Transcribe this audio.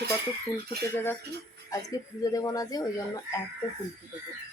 কত ফুল ফুটেছে দেখো, আজকে পুজো দেবো না যে, ওই জন্য এত ফুল ফুটেছে।